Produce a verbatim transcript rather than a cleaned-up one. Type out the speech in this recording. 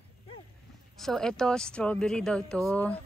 So, ito, strawberry daw to.